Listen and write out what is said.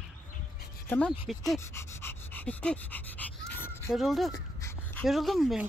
Tamam, bitti. Bitti. Yoruldu. Yoruldu mu benim?